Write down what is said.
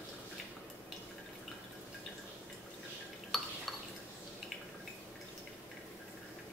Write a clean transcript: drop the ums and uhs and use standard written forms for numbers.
(no speech)